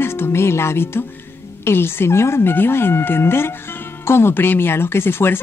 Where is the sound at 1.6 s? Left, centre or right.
Left.